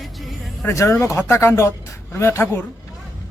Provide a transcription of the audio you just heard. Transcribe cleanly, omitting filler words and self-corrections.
জালিয়ানওয়ালাবাগ হত্যাকাণ্ডত রবীন্দ্রনাথ ঠাকুর।